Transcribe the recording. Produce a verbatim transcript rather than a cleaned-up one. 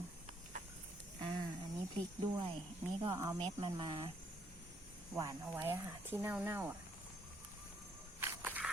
อ่า อันนี้พริกด้วย นี่ก็เอาเม็ดมันมา หว่านเอาไว้อะค่ะ ที่เน่าๆอ่ะ